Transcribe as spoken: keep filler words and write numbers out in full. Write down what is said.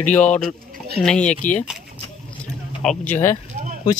Video और नहीं है किए। अब जो है कुछ।